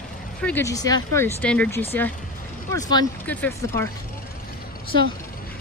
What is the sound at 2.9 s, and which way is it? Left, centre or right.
Speech, centre.